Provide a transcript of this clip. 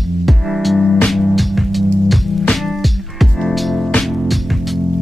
(no speech)